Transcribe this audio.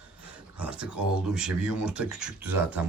Artık oldu bir şey. Bir yumurta küçüktü zaten.